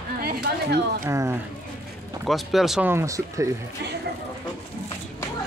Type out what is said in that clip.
Gospel song na sut thei.